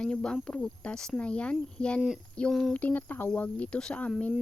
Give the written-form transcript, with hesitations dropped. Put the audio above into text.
Ano ba ang prutas na yan? Yan yung tinatawag dito sa amin.